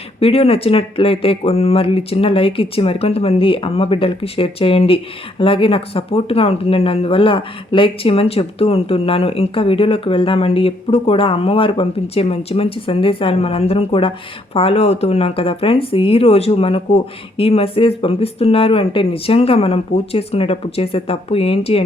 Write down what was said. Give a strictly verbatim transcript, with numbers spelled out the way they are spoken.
Video నచ్చినట్లయితే మళ్ళీ చిన్న లైక్ ఇచ్చి మరికొంతమంది అమ్మ బిడ్డలకి షేర్ చేయండి. అలాగే నాకు సపోర్ట్గా ఉంటుందండి, అందువల్ల లైక్ చేయమని చెప్తూ ఉంటున్నాను. ఇంకా వీడియోలోకి వెళ్దామండి. ఎప్పుడు కూడా అమ్మవారు పంపించే మంచి మంచి సందేశాలు మనందరం కూడా ఫాలో అవుతూ ఉన్నాం కదా ఫ్రెండ్స్. ఈరోజు మనకు ఈ మెసేజ్ పంపిస్తున్నారు అంటే నిజంగా మనం పూజ చేసుకునేటప్పుడు చేసే తప్పు ఏంటి?